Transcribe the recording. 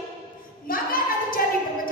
Maka akan terjadi.